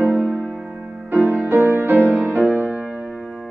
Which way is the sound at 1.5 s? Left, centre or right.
Right.